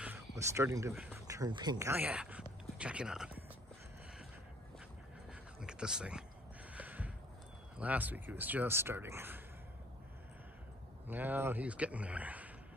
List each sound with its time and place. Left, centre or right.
0.0 s speech: centre
5.3 s a sound: centre
7.7 s speech: centre
11.1 s speech: centre